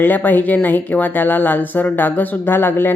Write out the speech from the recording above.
पाहिजे नाही किंवा त्याला लालसर डागसुद्धा लागल्या.